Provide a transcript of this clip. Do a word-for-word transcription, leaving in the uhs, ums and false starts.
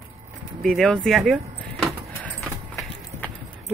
Videos diarios.